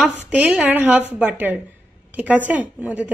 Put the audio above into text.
Half তেল আর half butter, ঠিক আছে? মধ্যে।